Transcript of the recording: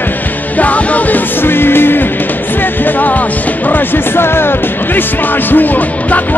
Dávno vymyslí, svět je náš režisér. Když máš hůl, tak.